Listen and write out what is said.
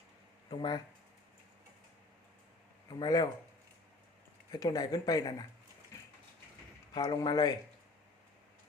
ลงมา ลงมาเร็ว ไอ้ตัวไหนขึ้นไปนั่นน่ะ พาลงมาเลย